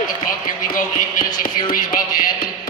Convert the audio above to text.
The puck, here we go. 8 minutes of fury is about to happen.